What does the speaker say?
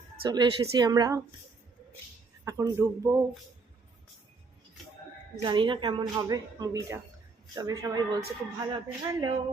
চলে এসেছি আমরা, এখন ঢুকবো। জানি না কেমন হবে মুভিটা, তবে সবাই বলছে খুব ভালো হবে। হ্যালো।